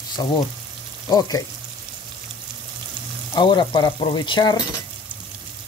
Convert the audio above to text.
Sabor. Ok. Ahora, para aprovechar.